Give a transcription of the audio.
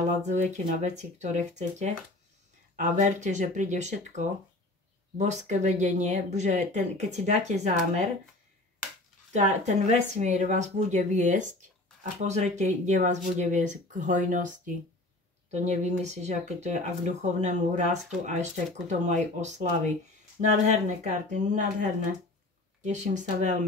Naladzujete na veci, ktoré chcete, a verte, že príde všetko, božské vedenie, že keď si dáte zámer, ten vesmír vás bude viesť a pozrite, kde vás bude viesť k hojnosti. To nevymyslíš, aké to je, a k duchovnému rastu a ešte k tomu aj oslavy. Nádherné karty, nádherné. Teším sa veľmi.